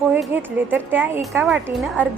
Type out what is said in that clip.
पोहे घेतले तर त्या एका वाटीनं अर्धी.